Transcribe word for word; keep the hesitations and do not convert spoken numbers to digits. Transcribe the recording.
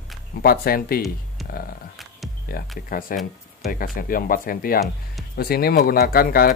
empat sentimeter. Nah, ya tiga sentimeter, tiga sentimeter, ya empat sentian. Terus ini menggunakan karet.